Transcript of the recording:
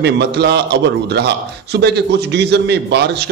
में मतला अबररूद रहा। सुबह के कुछ डिवीजन में बारिश।